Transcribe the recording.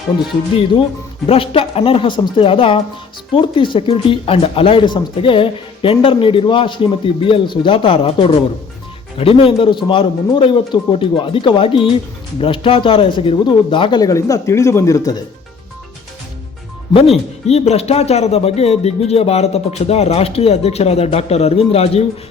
ಒಂದು ಸುದ್ದಿ ಇದು. ಭ್ರಷ್ಟ ಅನರ್ಹ ಸಂಸ್ಥೆಯಾದ ಸ್ಫೂರ್ತಿ security and allied ಸಂಸ್ಥೆಗೆ ಟೆಂಡರ್ ನೀಡಿರುವ ಶ್ರೀಮತಿ BL Sujata ರಾಥೋಡ್ರವರು ಕಡಿಮೆ ಎಂದರೂ ಸುಮಾರು 350 ಕೋಟಿಗೂ ಅಧಿಕವಾಗಿ ಭ್ರಷ್ಟಾಚಾರ ಎಸಗಿರುವುದು ದಾಖಲೆಗಳಿಂದ ತಿಳಿದು ಬಂದಿರುತ್ತದೆ. ಬನ್ನಿ, ಈ ಭ್ರಷ್ಟಾಚಾರದ ಬಗ್ಗೆ ದಿಗ್ವಿಜಯ ಭಾರತ ಪಕ್ಷದ ರಾಷ್ಟ್ರೀಯ ಅಧ್ಯಕ್ಷರಾದ ಡಾಕ್ಟರ್ ಅರವಿಂದ್ ರಾಜೀವ್.